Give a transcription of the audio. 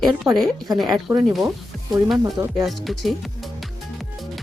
এরপরে এখানে অ্যাড করে নিব পরিমাণ মতো পেঁয়াজ কুচি।